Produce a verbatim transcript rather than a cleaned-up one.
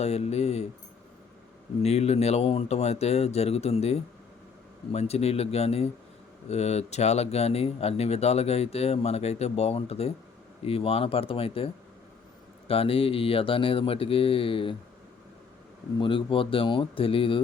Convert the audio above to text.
వెళ్ళి నీళ్లు నిల్వ ఉండటం అయితే జరుగుతుంది. మంచినీళ్ళకి కానీ చేలకు కానీ అన్ని విధాలుగా అయితే మనకైతే బాగుంటుంది ఈ వాన పడటం అయితే. కానీ ఈ ఎద అనేది మటుకి మునిగిపోద్దేమో తెలియదు.